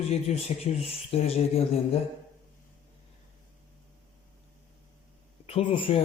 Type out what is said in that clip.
700-800 dereceye geldiğinde tuzlu suya.